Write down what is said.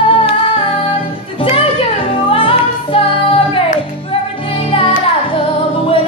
To tell you I'm sorry for everything that I've done, but when